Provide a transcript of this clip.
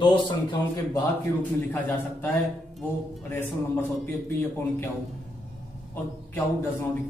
दो संख्याओं के भाग के रूप में लिखा जा सकता है, वो रेशनल नंबर्स होती है p upon Q, और Q does not.